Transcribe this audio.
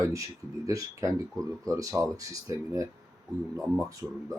Aynı şekildedir. Kendi kurdukları sağlık sistemine uyumlanmak zorunda.